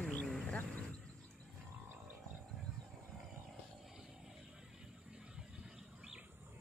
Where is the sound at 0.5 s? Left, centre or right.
Left.